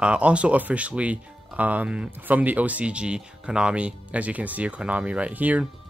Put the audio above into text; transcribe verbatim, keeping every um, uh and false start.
Uh, also officially um, from the O C G Konami, as you can see Konami right here.